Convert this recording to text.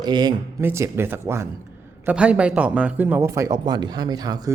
เองไม่เจ็บเลยสักวัน แล้วไพ่ใบต่อมาขึ้นมาว่า Five of Wands หรือห้าไม้เท้าคือ